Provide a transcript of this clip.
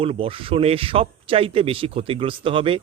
বর্ষণে সবচাইতে বেশি ক্ষতিগ্রস্ত হবে।